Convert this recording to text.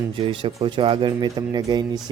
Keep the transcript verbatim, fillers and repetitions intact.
જોઈ શકો છો, આગળ મેં તમને ગાયની.